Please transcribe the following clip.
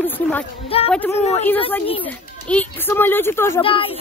Снимать. Да, поэтому и насладиться. И в самолете тоже. Да.